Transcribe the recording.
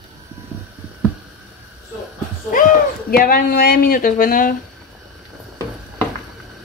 Ya van 9 minutos. Bueno.